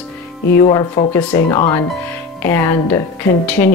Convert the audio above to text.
You are focusing on and continue.